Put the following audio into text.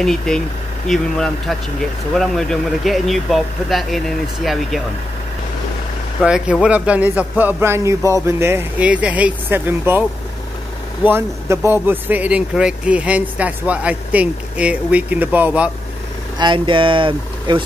Anything, even when I'm touching it. So what I'm going to do, I'm going to get a new bulb, put that in, and then see how we get on. Right, okay, what I've done is I've put a brand new bulb in there. Here's a H7 bulb. One, the bulb was fitted incorrectly, hence that's why I think it weakened the bulb up, and it was